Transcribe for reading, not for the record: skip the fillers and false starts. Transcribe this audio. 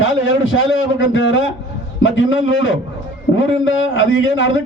ಎರಡು ಶಾಲೆ ಆಗ್ಬೇಕಂತ ಹೇಳ್ಯಾರ. ಮತ್ತೆ ಇನ್ನೊಂದು ರೋಡು ಊರಿಂದ ಅದು ಈಗೇನು ಅರ್ಧಕ್ಕೆ.